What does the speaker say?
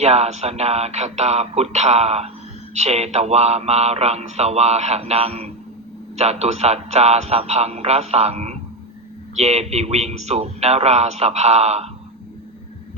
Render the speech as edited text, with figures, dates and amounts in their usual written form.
Jayāsanāgatā buddhā jetvā māraṃ savāhanaṃ, catusaccāsabhaṃ rasaṃ ye piviṃsu narāsabhā.